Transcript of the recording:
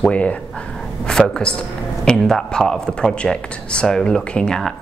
We're focused in that part of the project, so looking at